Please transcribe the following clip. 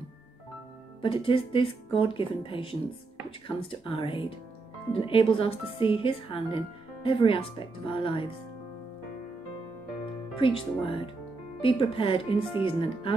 But it is this God-given patience which comes to our aid and enables us to see his hand in every aspect of our lives. Preach the word. Be prepared in season and out.